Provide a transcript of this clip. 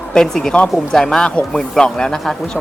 เป็นสิ่งที่เขาภูมิใจมาก 60,000 กล่องแล้วนะคะคุณผู้ชม